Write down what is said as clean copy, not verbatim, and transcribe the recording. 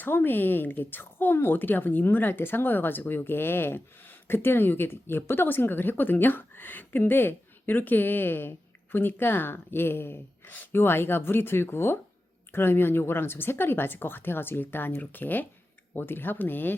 처음에 이렇게 처음 오드리 화분 입문할 때 산 거여가지고 요게 그때는 요게 예쁘다고 생각을 했거든요. 근데 이렇게 보니까 예, 요 아이가 물이 들고 그러면 요거랑 좀 색깔이 맞을 것 같아가지고 일단 이렇게 오드리 화분에.